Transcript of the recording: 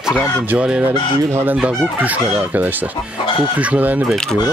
Trump'ın cariyeleri bu yıl halen daha guk düşmedi arkadaşlar. Guk düşmelerini bekliyorum.